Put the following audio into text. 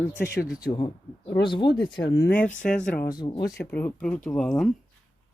Це щодо цього. Розводиться не все зразу. Ось я приготувала.